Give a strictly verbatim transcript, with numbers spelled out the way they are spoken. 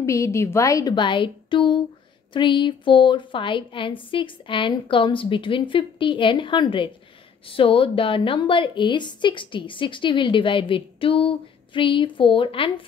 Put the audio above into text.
Be divided by two, three, four, five and six and comes between fifty and hundred. So the number is sixty. sixty will divide with two, three, four and